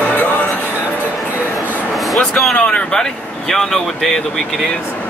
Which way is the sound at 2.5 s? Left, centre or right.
Left.